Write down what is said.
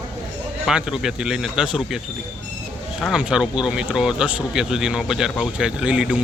5 રૂપિયાથી લઈને 10 રૂપિયા સુધી. સારામાં સારો પૂરો મિત્રો 10 રૂપિયા સુધીનો બજાર ભાવ છે લીલી ડુંગળી.